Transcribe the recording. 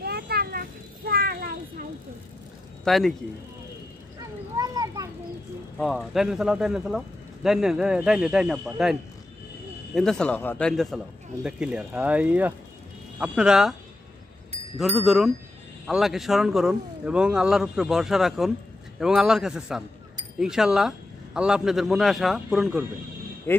তাই নাকি? হ্যাঁ, ডাইনে চালাও, ডাইনে চালাও, ডাইনে ডাইনে ডাইনে আব্বা, ডাইন এন্দে চালাও। হ্যাঁ, ডাইনে চালাও, এন্দে ক্লিয়ার। হ্যাঁ, আপনারা ধৈর্য ধরুন, আল্লাহকে স্মরণ করুন এবং আল্লাহর উপরে ভরসা রাখুন এবং আল্লাহর কাছে চান, ইনশাল্লাহ আল্লাহ আপনাদের মনে আশা পূরণ করবে। এই।